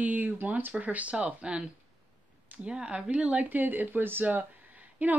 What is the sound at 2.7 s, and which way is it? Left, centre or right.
Speech, centre.